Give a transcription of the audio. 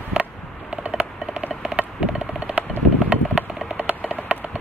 (no speech)